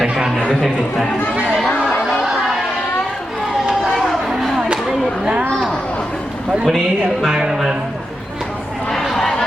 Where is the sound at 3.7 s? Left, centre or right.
Centre.